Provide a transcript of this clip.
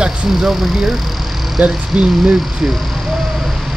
Sections over here that it's being moved to.